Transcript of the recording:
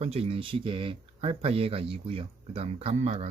번째 있는 식에 알파 얘가 2고요. 그 다음 감마가